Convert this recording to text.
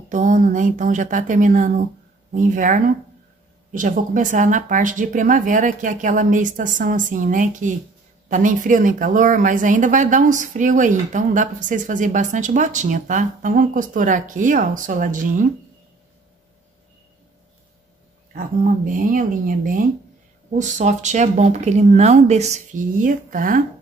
Outono, né? Então já tá terminando o inverno. E já vou começar na parte de primavera, que é aquela meia estação assim, né? Que tá nem frio nem calor, mas ainda vai dar uns frios aí. Então dá pra vocês fazer bastante botinha, tá? Então vamos costurar aqui, ó, o soladinho. Arruma bem a linha bem. O soft é bom porque ele não desfia, tá?